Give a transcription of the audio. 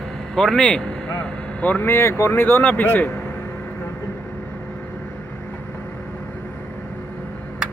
कोरनी। हाँ। कोरनी है, कोरनी दो ना पीछे।